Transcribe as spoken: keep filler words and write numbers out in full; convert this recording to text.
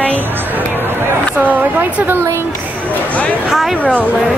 So we're going to the Link High Roller.